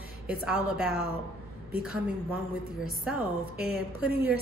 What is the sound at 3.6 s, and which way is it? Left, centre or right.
Speech, centre.